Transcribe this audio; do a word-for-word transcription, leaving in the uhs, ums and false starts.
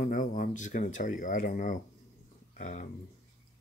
Don't know. I'm just gonna tell you, I don't know. Um,